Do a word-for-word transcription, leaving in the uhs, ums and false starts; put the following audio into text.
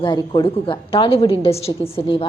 గారి కొడుకుగా టాలీవుడ్ ఇండస్ట్రీకి సినీ.